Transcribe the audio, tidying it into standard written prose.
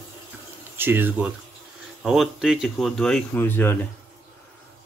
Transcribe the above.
Через год. А вот этих вот двоих мы взяли.